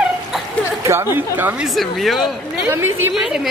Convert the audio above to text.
Cami se mió. Cami siempre se